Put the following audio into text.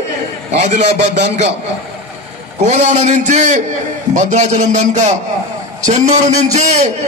ఆదిలాబాద్ దాకా, కోదాడ నుంచి భద్రాచలం దాకా, చెన్నూరు నుంచి.